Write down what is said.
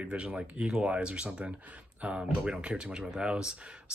vision, like eagle eyes or something, but we don't care too much about those.